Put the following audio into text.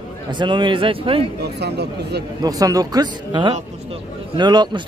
Aka, nomeringizni aytib qo'ying. 99 99 069.